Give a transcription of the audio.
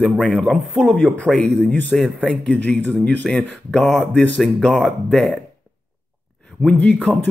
And rams. I'm full of your praise, and you saying, thank you, Jesus, and you saying, God this and God that. When ye come to